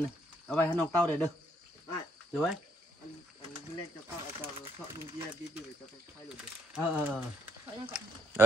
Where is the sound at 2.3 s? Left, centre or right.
Centre.